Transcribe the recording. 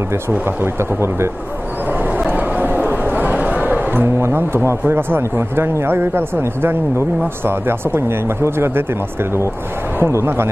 でしょうかといったところで、もうなんとまあこれがさらにこの左に、相生からさらに左に伸びました。で、あそこにね、今表示が出てますけれども、今度なんかね、